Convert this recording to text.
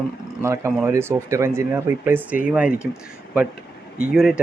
നടക്കാൻ പോകണം. ഒരു software engineer replace ചെയ്യുമായിരിക്കും. But ഈ ഒരു.